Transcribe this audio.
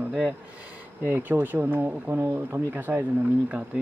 ので、狭小のこのトミカサイズのミニカーという。